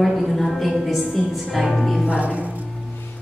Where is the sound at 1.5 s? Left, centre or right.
Centre.